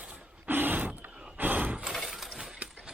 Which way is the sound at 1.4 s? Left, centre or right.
Right.